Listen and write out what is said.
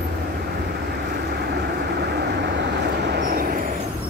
(no speech)